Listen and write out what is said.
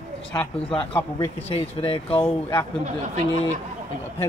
Just happens, like a couple ricochets for their goal, it happened the thingy, they got a